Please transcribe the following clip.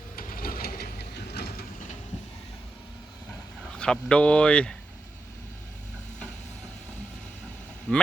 ขับโดย